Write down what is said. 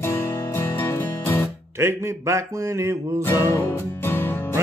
Take me back when it was all.